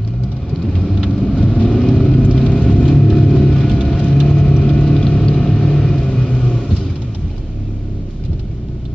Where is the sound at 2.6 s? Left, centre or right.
Left.